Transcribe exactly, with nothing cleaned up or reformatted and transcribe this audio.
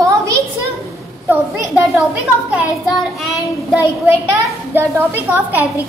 Which topic, the Tropic of Cancer and the equator, the Tropic of Capricorn.